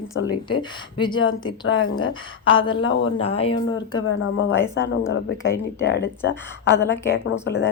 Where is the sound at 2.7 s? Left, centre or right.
Left.